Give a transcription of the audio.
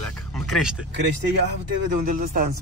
Mă crește. Crește, ia uite de unde îl ăsta în